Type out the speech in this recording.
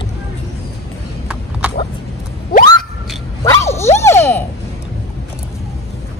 What? What? What is it?